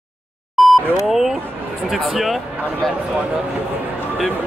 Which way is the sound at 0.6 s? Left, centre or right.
Centre.